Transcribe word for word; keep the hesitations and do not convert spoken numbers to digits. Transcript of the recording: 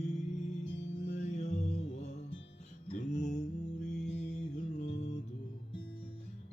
메여와 눈물이 흘러도.